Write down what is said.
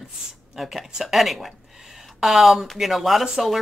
Okay, so anyway, you know, a lot of solar